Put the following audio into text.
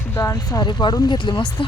दांड सारे पाडून घेतले मस्त.